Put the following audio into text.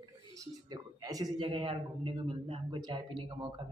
देखो ऐसी ऐसी जगह यार घूमने को मिलता है, हमको चाय पीने का मौका।